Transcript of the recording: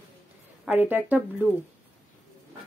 আর এটা একটা ব্লু।